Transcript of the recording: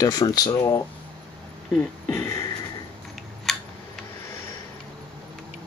Difference at all.